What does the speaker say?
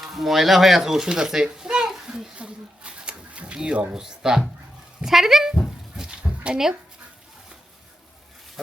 ময়লা হয়ে আছে, ওষুধ আছে, কি অবস্থা। ছাড়ি দেন। নেও।